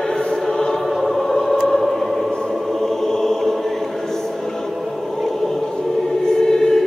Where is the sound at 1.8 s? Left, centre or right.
Centre.